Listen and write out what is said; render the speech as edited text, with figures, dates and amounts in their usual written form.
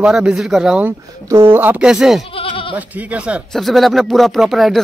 दोबारा विजिट कर रहा हूँ। तो आप कैसे हैं? बस ठीक है सर। सबसे पहले अपना पूरा प्रॉपर एड्रेस।